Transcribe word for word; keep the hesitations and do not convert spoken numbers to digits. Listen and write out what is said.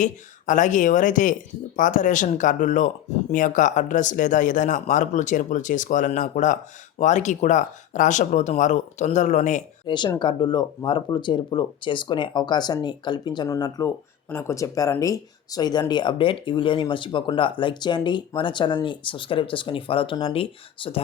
అలాగే ఎవరైతే పాత రేషన్ కార్డుల్లో మీ యొక్క అడ్రస్ లేదా ఏదైనా మార్పులు చేర్పులు చేసుకోవాలన్నా కూడా వారికి కూడా రాష్ట్ర ప్రభుత్వం వారు తొందరలోనే రేషన్ కార్డుల్లో మార్పులు చేర్పులు చేసుకునే అవకాశాన్ని కల్పించనున్నట్లు మనకు చెప్పారండి. సో ఇదండి అప్డేట్. ఈ వీడియోని మర్చిపోకుండా లైక్ చేయండి, మన ఛానల్ని సబ్స్క్రైబ్ చేసుకొని ఫాలో అవుతుండండి. సో.